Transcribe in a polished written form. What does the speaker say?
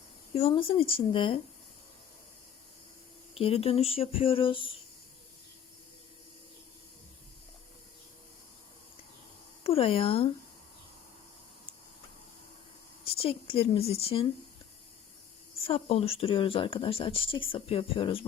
Yuvamızın içinde geri dönüş yapıyoruz. Buraya çiçeklerimiz için sap oluşturuyoruz arkadaşlar. Çiçek sapı yapıyoruz.